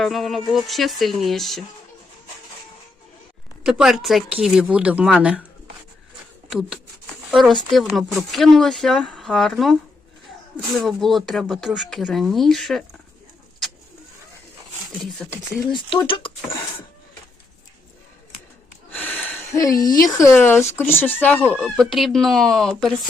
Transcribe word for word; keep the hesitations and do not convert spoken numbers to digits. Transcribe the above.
Воно, воно було б ще сильніше. Тепер це ківі буде в мене тут рости, воно прокинулося гарно. Можливо, було треба трошки раніше зрізати цей листочок. Їх, скоріше всього, потрібно пересадити.